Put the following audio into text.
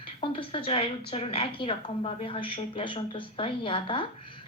অন্তস্থ জয়ের উচ্চারণ একই রকম ভাবে হর্ষই প্লাস অন্তস্থ ইয়াদা।